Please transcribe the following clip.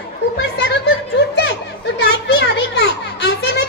ऊपर से अगर कुछ टूट जाए तो डांट भी हमें का है। ऐसे में।